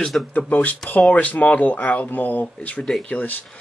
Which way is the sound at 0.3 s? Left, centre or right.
Left.